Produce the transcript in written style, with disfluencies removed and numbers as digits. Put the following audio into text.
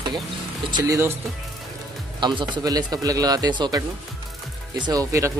तो चलिए दोस्तों, हम सबसे पहले इसका प्लग लगाते हैं सॉकेट में। इसे ऑफ ही रखना।